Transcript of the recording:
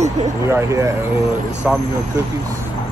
We are here at Insomnia Cookies.